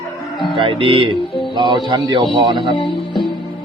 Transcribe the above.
ไก่ดีเราเอาชั้นเดียวพอนะครับ